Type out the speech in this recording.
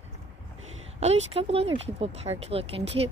Oh, there's a couple other people parked looking too.